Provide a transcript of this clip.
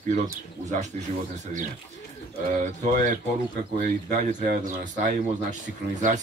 Pirot u zaštiti životne sredine. To je poruka koju i dalje treba da nastavimo, znači sinhronizacija.